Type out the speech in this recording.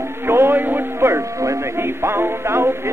Joy would burst when he found out.